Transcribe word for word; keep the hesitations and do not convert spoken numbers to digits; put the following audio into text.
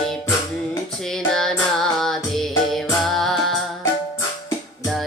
నడిపించిన నా దేవా.